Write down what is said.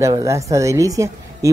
¿Verdad? Esta delicia. Y